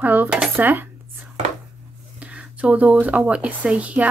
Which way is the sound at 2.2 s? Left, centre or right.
Right.